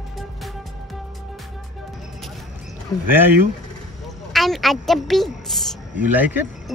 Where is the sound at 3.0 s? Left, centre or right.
Centre.